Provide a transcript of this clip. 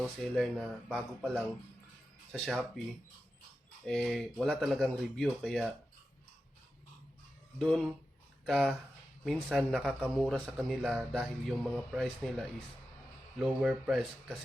Seller na bago pa lang sa Shopee, eh wala talagang review, kaya doon ka minsan nakakamura sa kanila dahil yung mga price nila is lower price kasi.